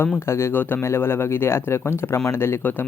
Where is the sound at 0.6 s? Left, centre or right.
Left.